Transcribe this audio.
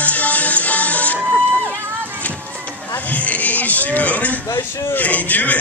Hey, Shimon. How you doing?